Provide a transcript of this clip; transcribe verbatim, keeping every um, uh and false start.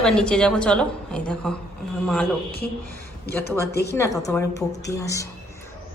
এবার নিচে যাবো, চলো। এই দেখো আমার মা লক্ষ্মী, যতবার দেখি না ততবার ভক্তি আসে।